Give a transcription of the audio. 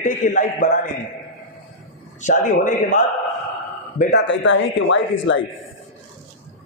की लाइफ बनाने में। शादी होने के बाद बेटा कहता है कि wife is life.